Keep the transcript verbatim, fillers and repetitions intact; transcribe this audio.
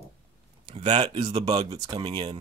That is the bug that's coming in.